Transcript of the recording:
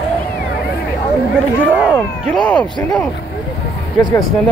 You better get up. Get up. Stand up. You guys gotta stand up.